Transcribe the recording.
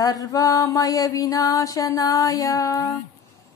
సర్వామయ వినాశనాయ.